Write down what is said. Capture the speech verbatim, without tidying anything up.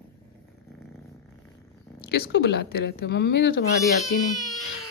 किसको बुलाते रहते हो? मम्मी तो तुम्हारी आती नहीं।